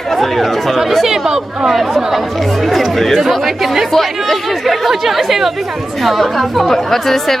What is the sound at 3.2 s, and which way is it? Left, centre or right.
Speech, centre.